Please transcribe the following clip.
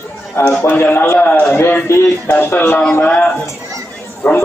கொஞ்சம் நல்லா வேண்டி கஷ்டம் இல்லாம ரொம்ப.